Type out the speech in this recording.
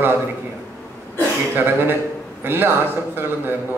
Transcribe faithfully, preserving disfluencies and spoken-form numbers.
ആദരിക്കുകയാണ്. ഈ ചടങ്ങിന് എല്ലാ ആശംസകളും നേർന്നു.